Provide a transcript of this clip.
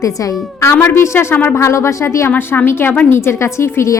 চাই। আমার বিশ্বাস, আমার ভালোবাসা দিয়ে আমার স্বামীকে আবার নিজের কাছেই ফিরিয়ে।